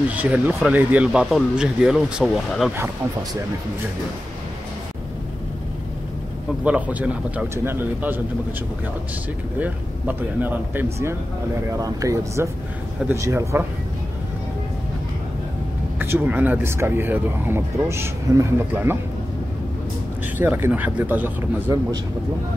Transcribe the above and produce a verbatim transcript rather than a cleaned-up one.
الجهة الأخرى اللي هي ديال ال bateau، الوجه ديالو نصور على البحر en face، يعني في الوجه ديالو. Donc voilà خوتي، أنا هبطت عاوتاني على l'étage، أنتم كتشوفوا كي هبطت، شتي كيف داير bateau، يعني راه نقي مزيان، l'area راه نقية بزاف. هذا الجهة الأخرى كتشوفوا معنا هاد l'escalier هادو، ها هما الدروج من هنا طلعنا. شفتي راه كاين واحد l'étage آخر مازال مبغيتش نهبط له.